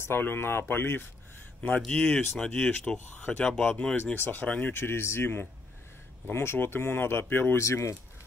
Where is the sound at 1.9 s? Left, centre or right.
Centre.